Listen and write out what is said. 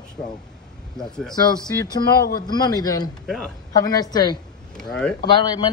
So that's it. So see you tomorrow with the money then. Yeah. Have a nice day. All right. Oh, by the way, my